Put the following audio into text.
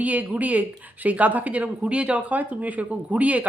ঘুরিয়ে ঘুরিয়ে, সেই গাধাকে যেরকম ঘুরিয়ে জল খাওয়ায়, তুমিও সেরকম ঘুরিয়ে।